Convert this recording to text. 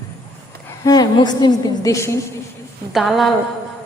হ্যাঁ, মুসলিম বিদ্বেষী দালাল।